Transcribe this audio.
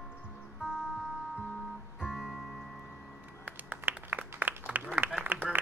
All right, thank you very